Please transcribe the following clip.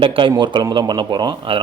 வெண்டைக்காய் மோர் குழம்பு தான் பண்ண போகிறோம். அதனால்.